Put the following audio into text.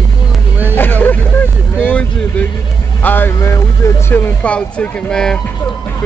Man, you know, Cool shit, nigga. All right, man. We just chilling, politicking, man.